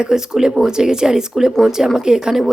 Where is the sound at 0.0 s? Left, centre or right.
Centre.